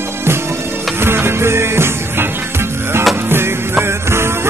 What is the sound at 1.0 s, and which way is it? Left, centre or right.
Music, right.